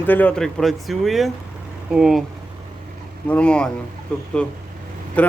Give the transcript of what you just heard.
Вентиляторик працює. О, нормально. Тобто.